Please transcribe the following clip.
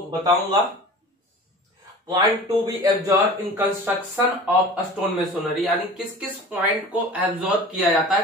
बताऊंगा। Point to be absorb in construction of stone masonry, यानी किस किस पॉइंट को एब्जॉर्ब किया जाता है।